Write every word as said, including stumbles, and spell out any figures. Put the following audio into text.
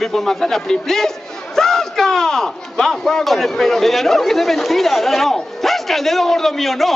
Por manzana, plis, plis. ¡Zasca! Va, juega con el pelo. Decía, no, que es de mentira, no, no. ¡Zasca! El dedo gordo mío, no.